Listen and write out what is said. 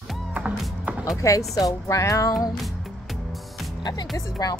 Okay, so round, I think this is round